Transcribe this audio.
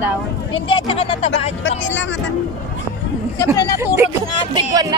Hindi, at saka natabaan yung Pati lang atan. Siyempre naturog yung ate. Tigwan na.